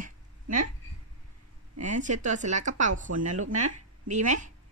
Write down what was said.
นะ เช็ดตัวเสร็จแล้วก็เป่าขนนะลูกนะ ดีไหม